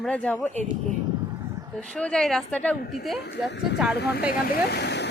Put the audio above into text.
আমরা যাব এদিকে। তো সোজা এই রাস্তাটা উটিতে যাচ্ছে, 4 ঘন্টা এখান থেকে।